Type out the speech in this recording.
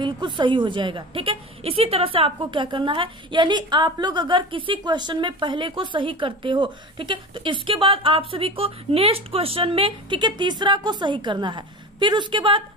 बिल्कुल सही हो जाएगा। ठीक है, इसी तरह से आपको क्या करना है, यानी आप लोग अगर किसी क्वेश्चन में पहले को सही करते हो, ठीक है, तो इसके बाद आप सभी को नेक्स्ट क्वेश्चन में, ठीक है, तीसरा को सही करना है, फिर उसके बाद।